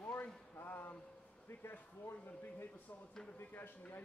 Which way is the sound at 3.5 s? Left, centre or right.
Left.